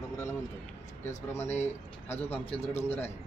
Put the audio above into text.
डोंगराला म्हणतो. त्याचप्रमाणे हा जो भामचंद्र डोंगर आहे.